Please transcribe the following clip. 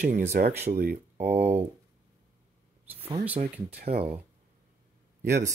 Is actually all, as far as I can tell, yeah, the